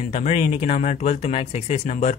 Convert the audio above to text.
Tamil. இன்னைக்கு நாம 12th maths exercise number